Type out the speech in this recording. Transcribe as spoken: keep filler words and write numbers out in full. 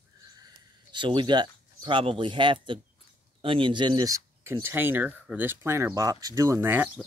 So we've got probably half the onions in this container or this planter box doing that. But